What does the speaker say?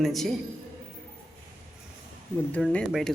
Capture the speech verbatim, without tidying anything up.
నుంచి బుద్ధుడిని బయటకు.